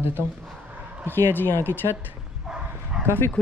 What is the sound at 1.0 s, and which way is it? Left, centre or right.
Speech, left.